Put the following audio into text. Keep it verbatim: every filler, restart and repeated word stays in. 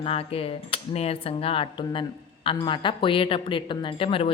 నాకే నీరసంగా అట్టుందని అనమాట. పోయేటప్పుడు ఎట్టుందంటే మరి.